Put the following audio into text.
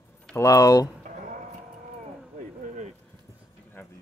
Hello? Wait, wait, wait. You can have these.